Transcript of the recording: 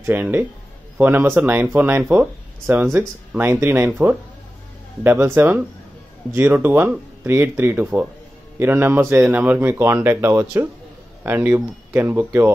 చేయండి. Phone number sir 9494769394, 7702138324. ఈ రెండు నెంబర్స్ ఏదైనా నెంబర్కి మీకు కాంటాక్ట్ అవ్వచ్చు and you can book your.